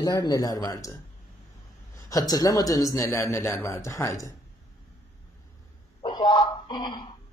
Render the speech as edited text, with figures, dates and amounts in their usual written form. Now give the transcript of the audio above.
Neler neler vardı? Hatırlamadığınız neler neler vardı? Haydi. Hocam.